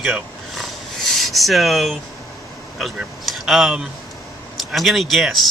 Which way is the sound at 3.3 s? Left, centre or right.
Centre.